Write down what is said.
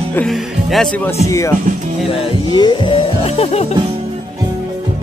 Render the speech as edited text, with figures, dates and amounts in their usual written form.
Yan si Boss Gio. Yeah.